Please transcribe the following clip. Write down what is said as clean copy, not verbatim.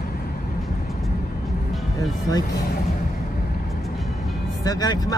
It's like, still gotta come